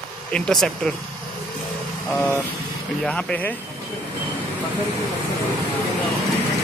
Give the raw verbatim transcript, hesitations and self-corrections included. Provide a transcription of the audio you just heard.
Interceptor. और यहाँ पे है।